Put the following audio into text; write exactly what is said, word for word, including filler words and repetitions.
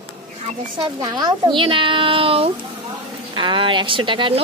হাজার সব জামাও তো নিয়ে নাও। আর একশো টাকার।